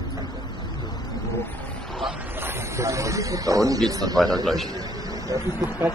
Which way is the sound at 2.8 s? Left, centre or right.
Right.